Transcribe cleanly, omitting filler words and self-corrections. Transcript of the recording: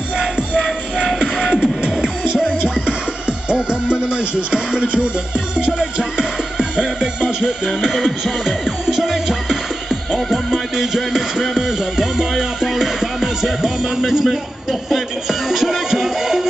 Selector. Oh, come in the nations, come in the children. Selector. Hey, big boss hit them, everyone sound. Selector. Oh, come my DJ, mix me a version. Come my operator, me say, come and mix me. Hey, selector.